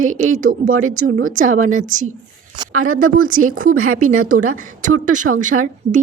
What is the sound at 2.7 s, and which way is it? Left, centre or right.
Speech, right.